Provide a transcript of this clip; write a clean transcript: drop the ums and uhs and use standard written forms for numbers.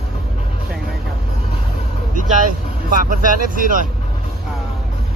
แข็งแรงครับ ดีใจ ฝากแฟนๆ FC หน่อย